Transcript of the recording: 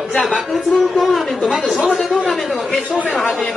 じゃあ、爆発トーナメント、まず勝者トーナメントの決勝戦を始め